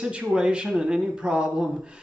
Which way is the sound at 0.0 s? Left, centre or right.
Centre.